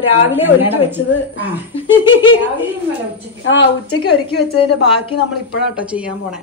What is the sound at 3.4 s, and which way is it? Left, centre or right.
Speech, left.